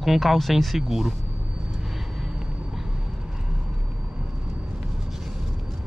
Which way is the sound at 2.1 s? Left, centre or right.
Centre.